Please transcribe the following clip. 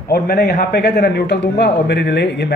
और मैंने यहाँ पे क्या देना, न्यूट्रल दूंगा और मेरी रिले ये।